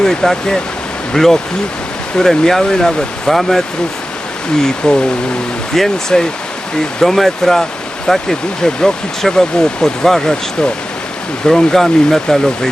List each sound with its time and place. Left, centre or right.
0.0 s speech: centre
4.8 s speech: centre
11.4 s speech: centre